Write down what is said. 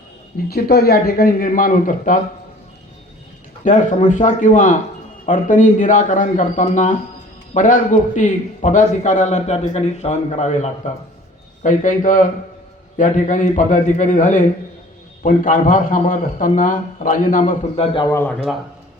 निश्चितच या ठिकाणी निर्माण होत असतात. त्या समस्या किंवा अडचणी निराकरण करताना बऱ्याच गोष्टी पदाधिकाऱ्याला त्या ठिकाणी सहन करावे लागतात. काही काही तर या ठिकाणी पदाधिकारी झाले, पण कारभार सांभाळत असताना राजीनामासुद्धा द्यावा लागला.